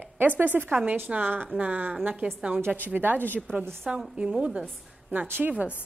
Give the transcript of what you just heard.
Especificamente na questão de atividades de produção e mudas nativas,